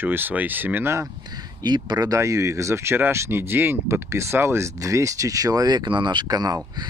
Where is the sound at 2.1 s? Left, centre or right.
Right.